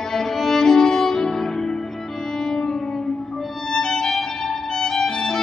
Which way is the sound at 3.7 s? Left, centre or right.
Centre.